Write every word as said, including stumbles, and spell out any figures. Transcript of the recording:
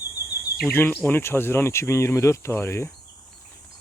Bugün on üç Haziran iki bin yirmi dört tarihi.